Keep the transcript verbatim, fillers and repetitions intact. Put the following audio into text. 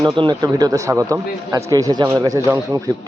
নতুন একটা ভিডিওতে স্বাগতম। আজকে এসেছে আমাদের কাছে জংশন ফিফটি।